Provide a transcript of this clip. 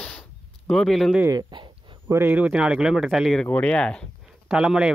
கோபியிலேருந்து ஒரு 24 கிலோமீட்டர் தள்ளி இருக்கக்கூடிய தலமலை.